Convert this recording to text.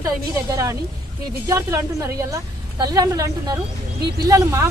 మీ దగ్గర అని మీ విద్యార్థులు అంటున్నారు. ఇలా తల్లిదండ్రులు అంటున్నారు, మీ పిల్లలు మా